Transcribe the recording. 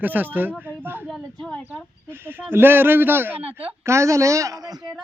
कसं असतं? हो का, ही भाऊजी आले छवाय का तिथं. लय रविदा काय झालंय?